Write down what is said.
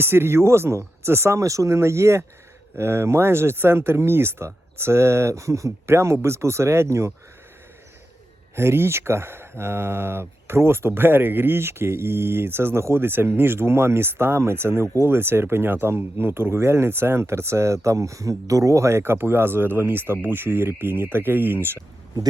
Серйозно? Це саме, що не на є, майже центр міста. Це прямо безпосередньо річка, просто берег річки, і це знаходиться між двома містами. Це не околиця Ірпеня, там, ну, торговельний центр, це там дорога, яка пов'язує два міста Бучу і Ірпінь, і таке інше.